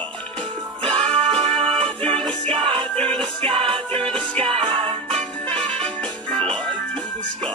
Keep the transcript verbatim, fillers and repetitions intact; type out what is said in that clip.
Fly through the sky, through the sky, through the sky. Fly through the sky.